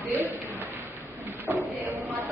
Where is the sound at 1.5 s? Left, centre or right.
Right.